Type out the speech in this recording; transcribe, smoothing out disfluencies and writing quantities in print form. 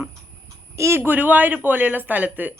ഈ ഗുരുവായൂർ പോലെയുള്ള സ്ഥലത്ത്